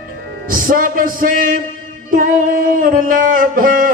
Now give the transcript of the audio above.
सबसे दुर्लभ।